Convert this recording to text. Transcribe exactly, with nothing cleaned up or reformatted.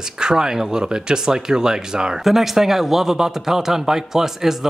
Crying a little bit, just like your legs are. The next thing I love about the Peloton Bike Plus is the